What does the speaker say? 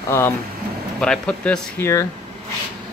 But I put this here.